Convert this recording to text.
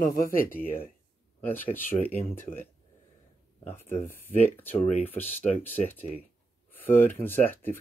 Another video. Let's get straight into it. After victory for Stoke City, third consecutive